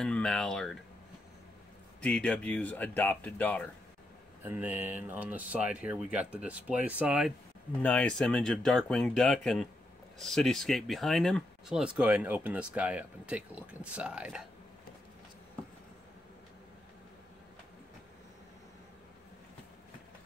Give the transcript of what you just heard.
Mallard, DW's adopted daughter. And then on the side here, we got the display side. Nice image of Darkwing Duck and cityscape behind him. So let's go ahead and open this guy up and take a look inside.